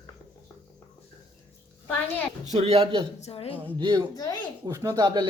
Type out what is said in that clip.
पाणी. सूर्याचे जी उष्णता आपल्याला.